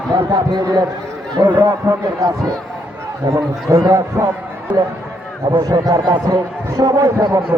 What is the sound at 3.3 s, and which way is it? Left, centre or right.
Speech, right.